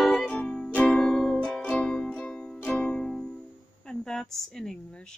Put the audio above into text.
And that's in English.